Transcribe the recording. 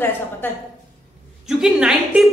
ऐसा पता है? क्योंकि 90